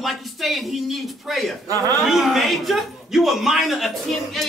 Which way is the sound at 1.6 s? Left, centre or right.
Right.